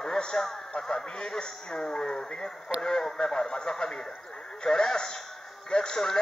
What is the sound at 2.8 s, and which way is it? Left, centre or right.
Speech, centre.